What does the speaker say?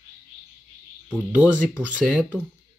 Por 12%